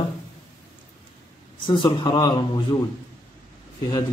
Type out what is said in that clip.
Sensor الحرارة موجود في هذا.